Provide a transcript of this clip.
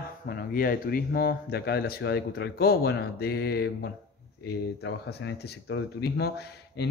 Bueno, guía de turismo de acá de la ciudad de Cutral Có. Bueno, trabajas en este sector de turismo. En